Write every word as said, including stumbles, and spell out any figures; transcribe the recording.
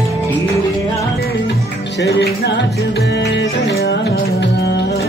हीरे आए चरना च बह गया।